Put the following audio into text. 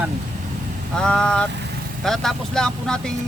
At katatapos lang po nating